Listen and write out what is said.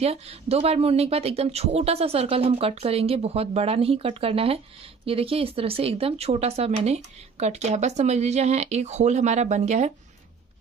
दिया। दो बार मोड़ने के बाद एकदम छोटा सा सर्कल हम कट करेंगे, बहुत बड़ा नहीं कट करना है। ये देखिए इस तरह से एकदम छोटा सा मैंने कट किया है। बस समझ लीजिए यहाँ एक होल हमारा बन गया है।